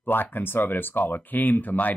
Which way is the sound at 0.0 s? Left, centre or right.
Left.